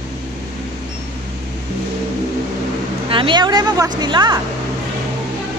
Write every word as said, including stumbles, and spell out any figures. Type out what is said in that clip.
हामी एउटैमा बस्ने ल।